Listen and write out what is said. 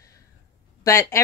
But